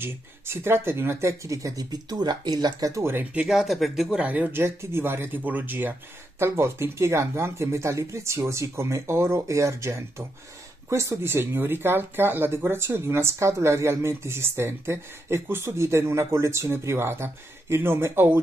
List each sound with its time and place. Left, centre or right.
0.0 s speech: right
2.9 s speech: right
3.4 s speech: centre
4.2 s speech: right